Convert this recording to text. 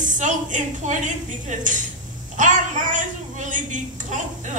So important because our minds will really be going.